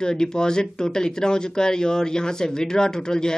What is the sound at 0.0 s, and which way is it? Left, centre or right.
Speech, left.